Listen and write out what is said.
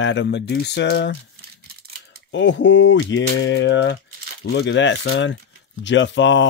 Madame Medusa. Oh, yeah. Look at that, son. Jafar.